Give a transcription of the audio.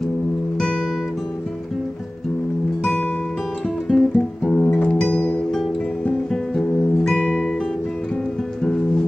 (no speech)